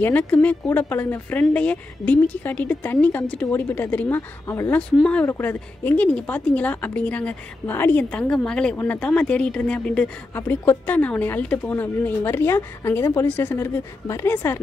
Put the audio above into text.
எனக்குமே கூட பழகுன ஃப்ரெண்டையே டிமிக்கி காட்டிட்டு தண்ணி காமிச்சிட்டு ஓடி போயிட்டா தெரியுமா, அவளெல்லாம் சும்மா விடக்கூடாது, எங்கே நீங்கள் பார்த்தீங்களா அப்படிங்கிறாங்க. வாடி என் தங்க மகளே, உன்னை தாம்மா தேடிட்டு இருந்தேன் அப்படின்ட்டு அப்படி கொத்தா நான் உன்னை அள்ளிட்டு போகணும் அப்படின்னு. நீ வர்றியா, அங்கே தான் போலீஸ் ஸ்டேஷன் இருக்குது. வர்றேன் சார்.